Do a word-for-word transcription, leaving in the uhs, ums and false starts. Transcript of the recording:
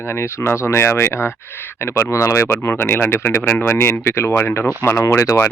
కానీ సున్నా సున్నా యాభై కానీ పదమూడు నలభై పదమూడు కానీ ఇలా డిఫరెంట్ డిఫరెంట్ అన్నీ ఎన్పికెలు వాడింటారు. మనం కూడా అయితే వాడి.